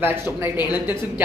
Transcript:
Và sụn này đè lên trên xương.